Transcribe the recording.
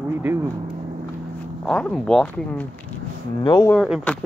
We do. I'm walking nowhere in particular.